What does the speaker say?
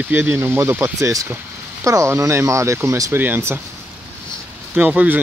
Piedi in un modo pazzesco. Però non è male come esperienza. Prima o poi bisogna.